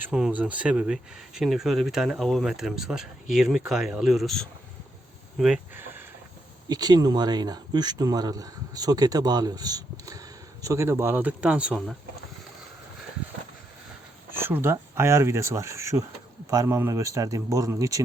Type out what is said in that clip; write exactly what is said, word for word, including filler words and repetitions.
Açmamızın sebebi, şimdi şöyle bir tane avometremiz var. yirmi K'ya alıyoruz ve iki numarayla üç numaralı sokete bağlıyoruz. Sokete bağladıktan sonra şurada ayar vidası var. Şu parmağımla gösterdiğim borunun için.